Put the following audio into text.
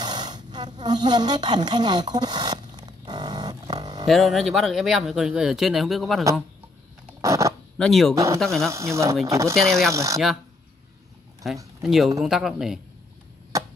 ໂຮງຮຽນໄດ້ຜັນຂະຫຍາຍໂຄງ Thế thôi, nó chỉ bắt được FM, còn ở trên này không biết có bắt được không. Nó nhiều cái công tắc này lắm, nhưng mà mình chỉ có test FM này nhá. Đấy, nó nhiều cái công tắc lắm này.